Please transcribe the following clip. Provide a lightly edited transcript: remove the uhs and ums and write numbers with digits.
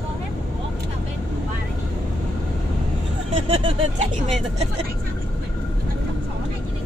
Chạy lên.